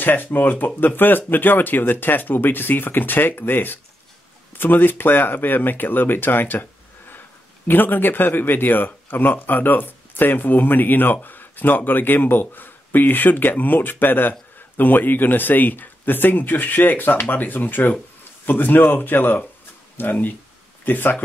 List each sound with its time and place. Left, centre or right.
0.0 s speech: left